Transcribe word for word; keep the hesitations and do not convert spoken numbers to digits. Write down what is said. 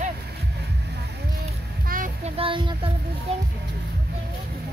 Nyekel-nyekel kucing.